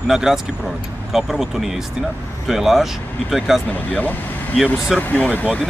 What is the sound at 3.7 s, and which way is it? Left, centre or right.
Speech, left.